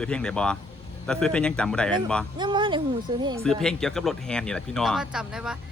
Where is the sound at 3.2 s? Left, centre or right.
Centre.